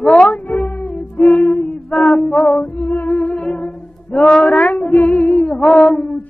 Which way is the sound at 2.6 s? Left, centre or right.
Left.